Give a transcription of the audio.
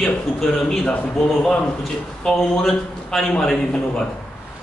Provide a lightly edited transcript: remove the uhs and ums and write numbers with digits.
Cu cărămida, cu bolovanul, cu ce, că au omorât animale nevinovate.